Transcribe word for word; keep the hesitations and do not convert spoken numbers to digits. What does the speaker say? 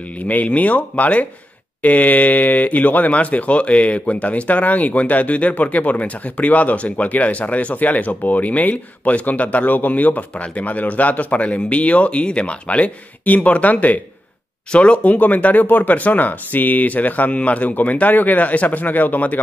email mío, ¿vale? Eh, y luego además dejo eh, cuenta de Instagram y cuenta de Twitter, porque por mensajes privados en cualquiera de esas redes sociales o por email podéis contactar luego conmigo, pues, para el tema de los datos, para el envío y demás, ¿vale? Importante, solo un comentario por persona. Si se dejan más de un comentario, queda, esa persona queda automáticamente